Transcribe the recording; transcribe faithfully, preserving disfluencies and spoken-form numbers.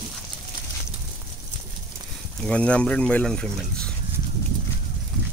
Ganjam breed male and females.